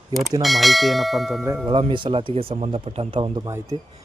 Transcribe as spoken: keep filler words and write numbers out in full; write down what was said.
ಇವತ್ತಿನ ಮಾಹಿತಿ ಏನಪ್ಪ ಅಂತಂದರೆ, ಒಳ ಮೀಸಲಾತಿಗೆ ಸಂಬಂಧಪಟ್ಟಂಥ ಒಂದು ಮಾಹಿತಿ.